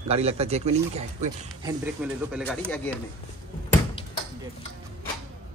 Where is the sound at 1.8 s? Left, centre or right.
Centre.